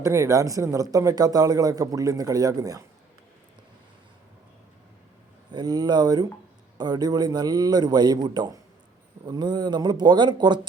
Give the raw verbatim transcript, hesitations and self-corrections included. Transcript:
ഡാൻസിന് നൃത്തം വെക്കാത്ത ആളുകളൊക്കെ പുള്ളി ഇന്ന് കളിയാക്കുന്നതാണ്. എല്ലാവരും അടിപൊളി, നല്ലൊരു വൈബ് കേട്ടോ. ഒന്ന് നമ്മൾ പോകാൻ കുറച്ച്.